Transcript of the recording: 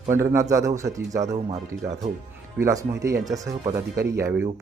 पंढरीनाथ जाधव, सतीश जाधव, मारुती जाधव, विलास मोहिते यांच्यासह पदाधिकारी यावेळी.